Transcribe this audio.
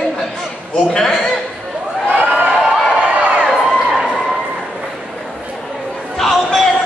Okay?